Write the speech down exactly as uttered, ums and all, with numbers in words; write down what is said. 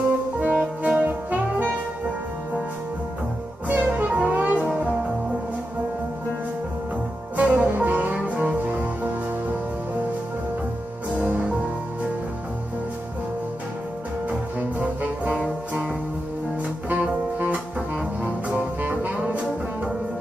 (no speech)